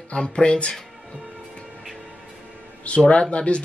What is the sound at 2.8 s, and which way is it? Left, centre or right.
Speech, left.